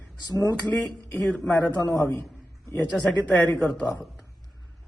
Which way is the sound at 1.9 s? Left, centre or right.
Left.